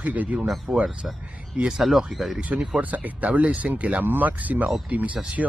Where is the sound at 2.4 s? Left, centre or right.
Right.